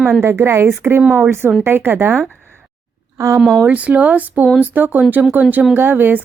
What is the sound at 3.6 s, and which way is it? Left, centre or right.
Speech, right.